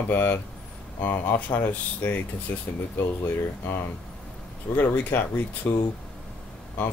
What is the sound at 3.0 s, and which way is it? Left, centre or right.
Speech, left.